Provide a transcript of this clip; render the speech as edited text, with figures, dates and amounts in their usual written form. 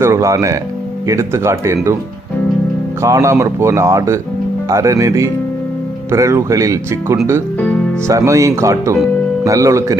கிறிஸ்தவர்களான எடுத்துக்காட்டு என்றும், காணாமற் போன ஆடு அறநெறி பிறழ்வுகளில் சிக்குண்டு சமயம் காட்டும் நல்லொழுக்க.